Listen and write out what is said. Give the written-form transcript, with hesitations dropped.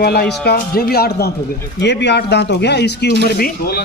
वाला इसका? ये भी 8 दांत हो गया। ये भी 8 दांत हो गया। इसकी उम्र भी?